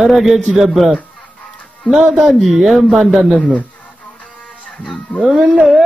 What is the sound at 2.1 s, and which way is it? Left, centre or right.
A man's voice, centre.